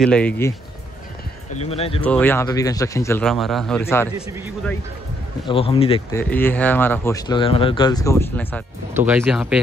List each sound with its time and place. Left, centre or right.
0.0 s speech: centre
1.6 s speech: centre
2.0 s speech: centre
5.5 s speech: centre